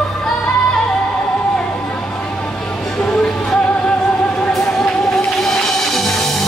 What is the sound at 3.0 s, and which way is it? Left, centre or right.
Music, centre.